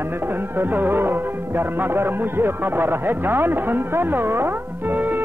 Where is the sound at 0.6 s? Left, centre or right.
Right.